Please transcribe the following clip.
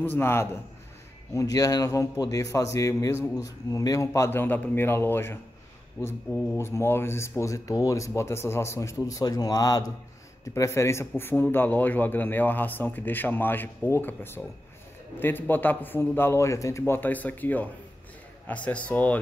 Nada. Um dia nós vamos poder fazer no mesmo padrão da primeira loja, os móveis expositores, bota essas rações tudo só de um lado, de preferência pro fundo da loja, ou a granel, a ração que deixa a margem pouca, pessoal. Tente botar pro fundo da loja, tente botar isso aqui, ó, acessório.